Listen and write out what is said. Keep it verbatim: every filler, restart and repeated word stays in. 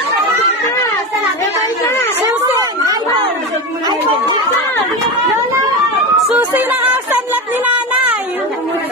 Susi! Susi ng sanlat ni nanay!